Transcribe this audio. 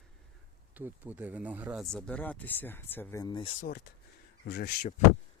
Тут буде виноград забиратися, це винний сорт, вже щоб.